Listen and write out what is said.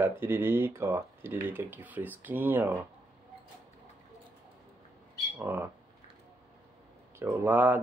A tiririca, ó. Tiririca aqui fresquinha, ó. Ó. Aqui é o lado.